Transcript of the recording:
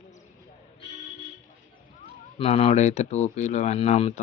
మనోడైతే టోపీలు అవన్నీ అమ్ముతున్నాడు.